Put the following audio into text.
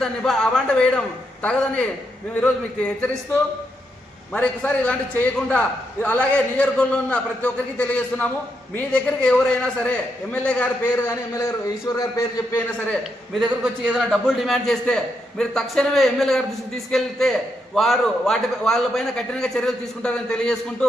దాన్ని అబాండ వేయడం తగదని మేము ఈరోజు మీకు హెచ్చరిస్తూ, మరి ఒకసారి ఇలాంటివి చేయకుండా అలాగే నియోజకవర్గంలో ఉన్న ప్రతి ఒక్కరికి తెలియజేస్తున్నాము. మీ దగ్గరికి ఎవరైనా సరే ఎమ్మెల్యే గారి పేరు కానీ ఎమ్మెల్యే గారు ఈశ్వర్ గారి పేరు చెప్పి అయినా సరే మీ దగ్గరకు వచ్చి ఏదైనా డబ్బులు డిమాండ్ చేస్తే మీరు తక్షణమే ఎమ్మెల్యే గారి దృష్టికి తీసుకెళ్తే వారు వాళ్ళపైన కఠినంగా చర్యలు తీసుకుంటారని తెలియజేసుకుంటూ.